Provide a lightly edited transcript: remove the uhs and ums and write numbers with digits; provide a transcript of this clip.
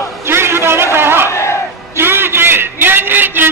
继续他们造反，继续年轻。